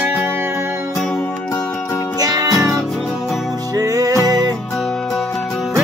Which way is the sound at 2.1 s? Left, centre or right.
Right.